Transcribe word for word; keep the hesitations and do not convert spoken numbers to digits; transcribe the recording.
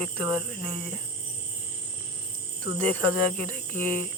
দেখতে পারবেন এই যে। তো দেখা যাক এটা কি।